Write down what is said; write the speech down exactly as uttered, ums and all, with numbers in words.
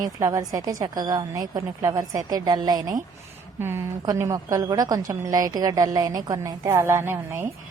Flowers అయితే చక్కగా ఉన్నాయి, కొన్ని ఫ్లవర్స్ అయితే డల్ అయినాయి. కొన్ని మొక్కలు కూడా కొంచెం లైట్గా డల్ అయినాయి, కొన్ని అయితే అలానే ఉన్నాయి.